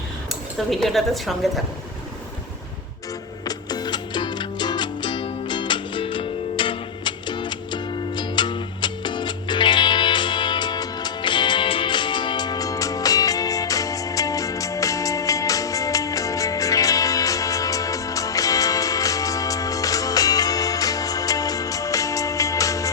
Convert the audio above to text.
তো ভিডিওটাতে সঙ্গে থাকো।